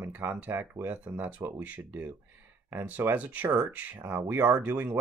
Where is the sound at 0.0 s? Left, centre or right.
Right.